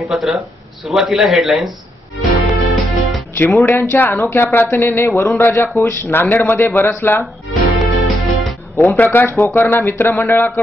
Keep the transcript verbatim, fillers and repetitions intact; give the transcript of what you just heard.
पत्र. सुरुवातीला हेडलाईन्स. चिमुरड्यांच्या अनोख्या प्रार्थनेने वरुण राजा खुश, नांदेडमध्ये बरसला. ओमप्रकाश पोकर्णा मित्रमंडळाकडून.